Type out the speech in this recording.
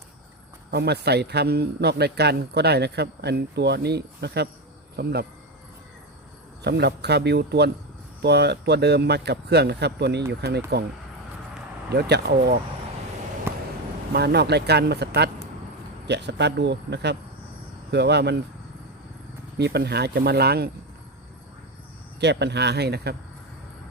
เอามาใส่ทำนอกรายการก็ได้นะครับ อันตัวนี้นะครับสำหรับคาบิวตัวเดิมมากับเครื่องนะครับ ตัวนี้อยู่ข้างในกล่อง เดี๋ยวจะเอาออก มานอกรายการมาสตาร์ท แกะสตาร์ทดูนะครับ เผื่อว่ามัน มีปัญหาจะมาล้าง แก้ปัญหาให้นะครับ